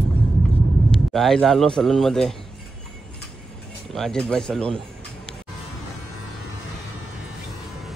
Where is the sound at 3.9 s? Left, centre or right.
Centre.